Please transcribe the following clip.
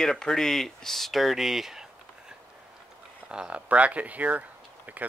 Get a pretty sturdy bracket here because